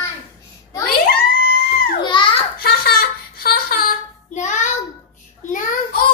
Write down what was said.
Leo! No. Ha ha ha ha. No. No.